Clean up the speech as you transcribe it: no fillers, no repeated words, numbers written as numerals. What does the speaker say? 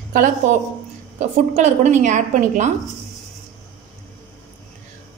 Food colour கூட நீங்கள் add பண்ணிக்கலாம்.